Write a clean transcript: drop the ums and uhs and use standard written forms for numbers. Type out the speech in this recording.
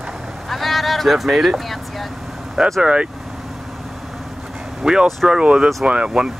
I'm not out of my Jeff made it. Pants yet. That's all right. We all struggle with this one at one